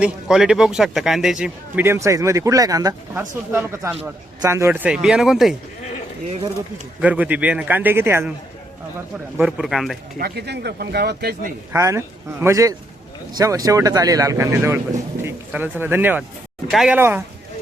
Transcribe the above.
Quality बघू शकता कांद्याची, मीडियम साईज मध्ये. कुठला आहे कांदा? हर्सुल, तालुका चांदवड. चांदवडचा आहे. बियाणं कोणतं आहे? हे घरगुती. घरगुती बियाणं. कांदे किती आहे अजून? भरपूर आहे. भरपूर कांदा आहे. ठीक. बाकीच्या पण गावात काहीच नाही. हा ना, म्हणजे शेवटच आले लाल कांदे जवळपास. ठीक, चला चला, धन्यवाद. काय गेला हा?